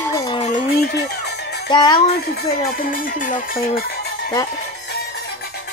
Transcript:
Luigi. Yeah, that one's just pretty open. Luigi loves playing with that.